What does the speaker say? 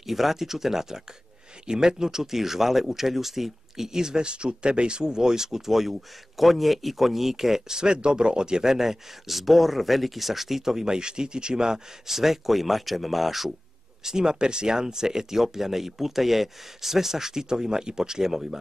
I vratit ću te natrag, i metnut ću ti žvale u čeljusti, i izvest ću tebe i svu vojsku tvoju, konje i konjike, sve dobro odjevene, zbor veliki sa štitovima i štitićima, sve koji mačem mašu. S njima Persijance, Etiopljane i Puteje, sve sa štitovima i podšljemovima.